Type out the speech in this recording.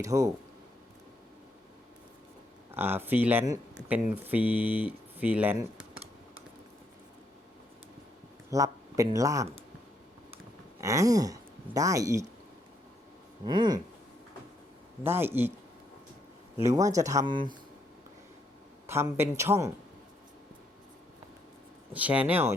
Title ฟรีแลนซ์เป็นฟรีแลนซ์ รับเป็นล่าม ได้อีก ได้อีก หรือว่าจะทำเป็นช่อง Channel.